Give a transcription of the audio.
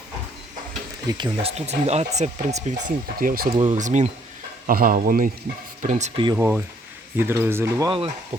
Які у нас тут зміни? А, це, в принципі, від стін, тут є особливих змін. Ага, вони, в принципі, його гідроізолювали.